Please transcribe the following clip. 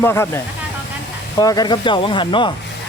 บ่ครับเนี่ย ราคาเท่ากันค่ะ พอกันกับเจ้าวังหันเนาะ